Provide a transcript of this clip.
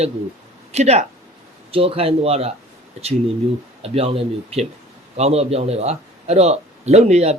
ကိုခေတ္တကျောခိုင်းသွားတာအခြေအနေမျိုးအပြောင်းလဲမျိုးဖြစ်မယ်။ကောင်းသောအပြောင်းလဲပါ။အဲ့တော့အလုပ်နေရာ။